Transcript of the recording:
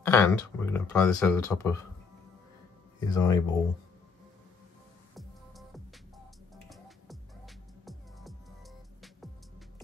And we're going to apply this over the top of his eyeball.